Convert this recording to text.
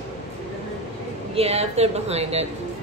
Yeah, if they're behind it.